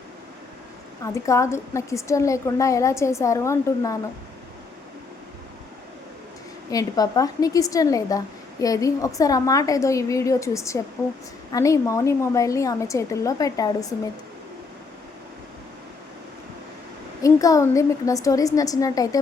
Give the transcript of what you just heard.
అది కాదు, నాకు ఇష్టం లేకుండా ఎలా చేశారు అంటున్నాను. ఏంటి పాప, నీకు ఇష్టం లేదా? ఏది ఒకసారి ఆ మాట ఏదో ఈ వీడియో చూసి చెప్పు అని మౌని మొబైల్ని ఆమె చేతుల్లో పెట్టాడు సుమిత్. ఇంకా ఉంది. మీకు నా స్టోరీస్ నచ్చినట్టయితే.